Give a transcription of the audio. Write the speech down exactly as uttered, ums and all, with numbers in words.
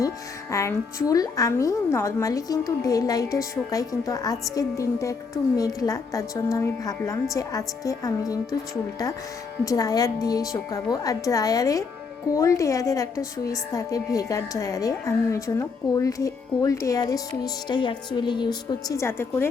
And চুল আমি normally কিন্তু ডে লাইটে শুকাই, কিন্তু আজকের দিনটা একটু মেঘলা, তার জন্য আমি ভাবলাম যে আজকে আমি কিন্তু চুলটা ড্রায়ার দিয়েই শুকাবো। আর ড্রায়ারে কোল্ড এয়ারের একটা সুইচ থাকে ভেগার ড্রায়ারে, আমি ওই জন্য কোল্ড কোল্ড এয়ারের সুইচটাই অ্যাকচুয়ালি ইউজ করছি, যাতে করে।